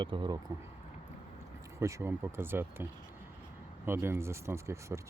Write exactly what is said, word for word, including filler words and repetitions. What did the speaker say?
Року. Хочу вам показати один з естонських сортів.